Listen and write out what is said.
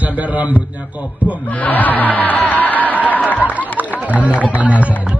Sampai rambutnya kobong merah semua. Karena kepanasan.